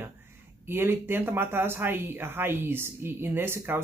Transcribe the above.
E ele tenta matar a raiz, e nesse caso.